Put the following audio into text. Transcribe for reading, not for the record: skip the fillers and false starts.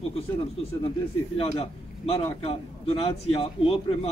Oko 770.000 maraka donacija u oprema.